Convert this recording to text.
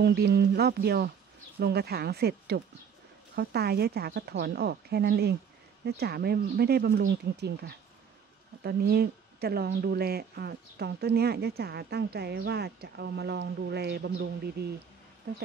งดินรอบเดียว ลงกระถางเสร็จจบ เขาตายยายจ๋าก็ถอนออกแค่นั้นเองยายจ๋าไม่ได้บำรุงจริงๆค่ะ ตอนนี้จะลองดูแลสองต้นนี้ยายจ๋าตั้งใจว่าจะเอามาลองดูแลบำรุงดีๆตั้งแต่